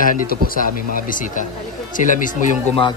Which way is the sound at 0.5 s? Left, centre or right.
Left.